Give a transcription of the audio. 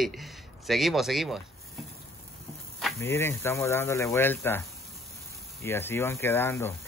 Seguimos, seguimos. Miren, estamos dándole vuelta y así van quedando.